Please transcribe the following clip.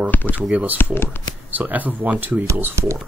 which will give us 4. So f of 1, 2 equals 4.